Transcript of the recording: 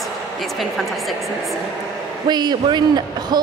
It's been fantastic since. We were in Hull.